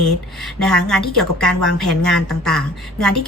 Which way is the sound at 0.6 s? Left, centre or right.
Centre.